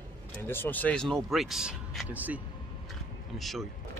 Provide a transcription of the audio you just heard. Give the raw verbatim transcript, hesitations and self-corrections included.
And this one says no brakes. You can see. Let me show you.